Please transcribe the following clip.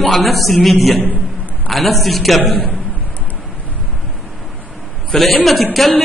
على نفس الميديا، على نفس الكابل. فلا اما تتكلم.